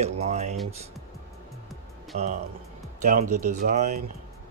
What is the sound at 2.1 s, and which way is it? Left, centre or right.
Speech, right.